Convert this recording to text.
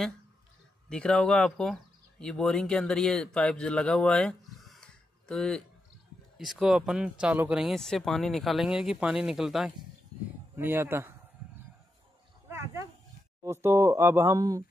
दिख रहा होगा आपको, ये बोरिंग के अंदर ये पाइप जो लगा हुआ है, तो इसको अपन चालू करेंगे, इससे पानी निकालेंगे कि पानी निकलता है नहीं आता। दोस्तों अब हम